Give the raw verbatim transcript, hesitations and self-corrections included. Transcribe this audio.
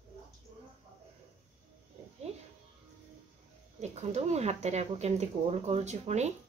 ଏବେ ଦେଖନ୍ତୁ, ମୁଁ ହାତରେ ଆକୁ କେମିତି ଗୋଲ କରୁଛି ପୁଣି।